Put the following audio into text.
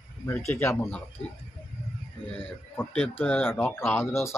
Medical camp നടത്തി. കൊട്ടിയത്ത് doctor Athira.